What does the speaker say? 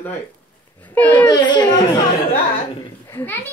Night. Fancy. That.